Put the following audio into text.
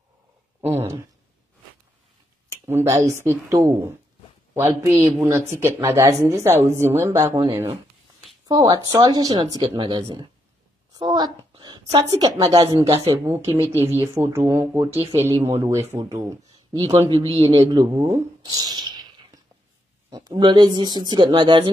Moun pa respekte w. W al peye pou nan Ticket Magazine, se sa yo di mwen, m pa konnen non. For what? Sa w al chèche nan Ticket Magazine? For what? Sa Ticket Magazine ka fè pou ou ki mete vye foto w yon kote, fè lemond wè foto w? Li konn pibliye nèg lo pou ou? Blondedy sou Ticket Magazine.